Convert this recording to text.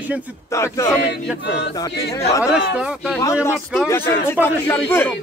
Tysięcy takich samych jak wy. Tak. A reszta, tak jak moja matka, obawia się tej choroby.